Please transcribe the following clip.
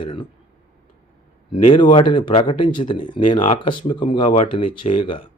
నేను వాటిని ప్రకటించితిని, నేను ఆకస్మికంగా వాటిని చేయగా.